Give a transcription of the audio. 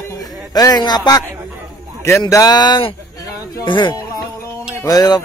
Ngapak. Gendang. Lah.